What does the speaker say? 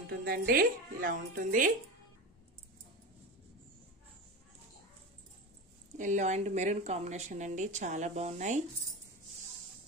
ఉంటుందండి, ఇలా ఉంటుంది. Yellow and maroon combination అండి, చాలా బాగున్నాయి.